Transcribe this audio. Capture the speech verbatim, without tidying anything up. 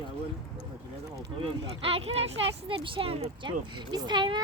Arkadaşlar, size bir şey anlatacağım. Biz termal